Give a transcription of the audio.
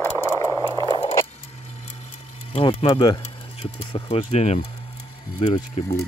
Ну вот надо что-то с охлаждением, дырочки будут.